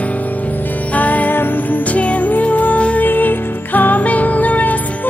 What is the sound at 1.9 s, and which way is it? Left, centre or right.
Music, left.